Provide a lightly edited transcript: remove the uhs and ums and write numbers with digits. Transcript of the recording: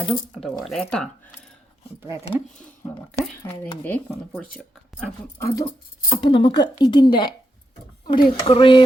അതും അതുപോലെ കേട്ടോ. അപ്പോഴത്തേനും നമുക്ക് അതിന്റെ ഒന്ന് പൊളിച്ച് വെക്കാം. അപ്പം നമുക്ക് ഇതിന്റെ ഇവിടെ കുറേ.